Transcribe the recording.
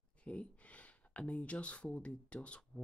Okay, and then you just fold it just